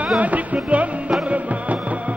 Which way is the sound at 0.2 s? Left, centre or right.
Right.